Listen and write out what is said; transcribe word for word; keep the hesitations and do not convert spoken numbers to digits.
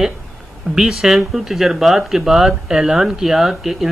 भी सैकड़ों तजर्बात के बाद ऐलान किया कि।